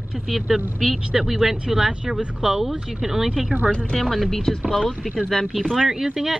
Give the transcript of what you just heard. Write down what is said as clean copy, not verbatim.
To see if the beach that we went to last year was closed. You can only take your horses in when the beach is closed because then people aren't using it.